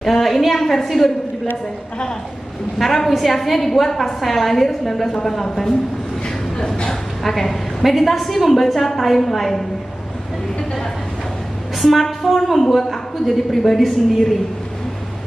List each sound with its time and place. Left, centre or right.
0.0 s a woman's voice: centre
2.8 s a woman's voice: centre
6.2 s a sound: left
6.9 s a sound: centre
7.8 s a woman's voice: centre
11.8 s a woman's voice: centre